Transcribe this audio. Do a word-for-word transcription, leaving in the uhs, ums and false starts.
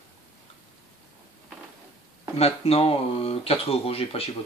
Maintenant, euh, quatre euros, j'ai pas chipoté.